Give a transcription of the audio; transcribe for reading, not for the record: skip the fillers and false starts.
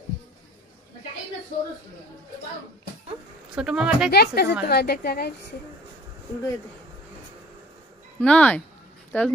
ছোট মামা দেখতেছে তোমার দেখতে। নয়। তাহলে।